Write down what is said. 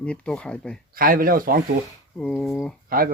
มีตัวขายไป ขายไปแล้วสองตัว โอ้ ขายไป